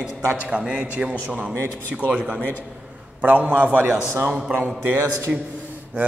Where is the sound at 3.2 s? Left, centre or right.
Right.